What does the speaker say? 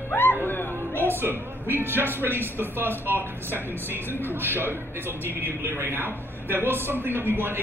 Awesome! We just released the first arc of the second season called Show. It's on DVD and Blu-ray now. There was something that we weren't